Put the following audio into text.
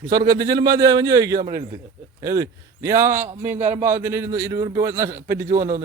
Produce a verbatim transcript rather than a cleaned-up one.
സ്വർഗത്തിൽ ചെല്ലുമ്പോൾ ദേവൻ ചോദിക്കും നമ്മുടെ അടുത്ത്, ഏത് നീ ആ മീൻകാരൻ ഭാഗത്തിന് ഇരുന്ന് ഇരുപത് റുപ്യ പറ്റിച്ചു പോകുന്നു.